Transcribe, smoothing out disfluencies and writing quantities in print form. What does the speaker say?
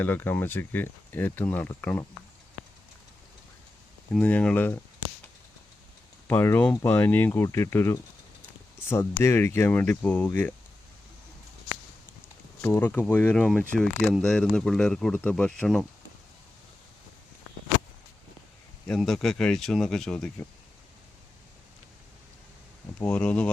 അതിലൊക്കെ അമ്മച്ചിക്ക് ഏറ്റവും നടക്കണം. ഇന്ന് ഞങ്ങൾ പഴവും പാനിയും കൂട്ടിയിട്ടൊരു സദ്യ കഴിക്കാൻ വേണ്ടി പോവുകയാണ്. ടൂറൊക്കെ പോയി വരുമ്പോൾ അമ്മച്ചി ചോദിക്കുക, എന്തായിരുന്നു പിള്ളേർക്ക് കൊടുത്ത ഭക്ഷണം, എന്തൊക്കെ കഴിച്ചു എന്നൊക്കെ ചോദിക്കും. അപ്പോൾ ഓരോന്ന്.